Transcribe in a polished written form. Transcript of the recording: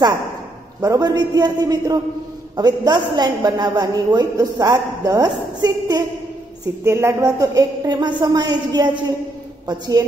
7. બરોબર વિદ્યાર્થી મિત્રો? હવે 10 લાઈન બનાવવાની હોય તો 7 10 70. 70 લાડવા તો એક ટ્રેમાં સમાઈ જ ગયા છે. પછી.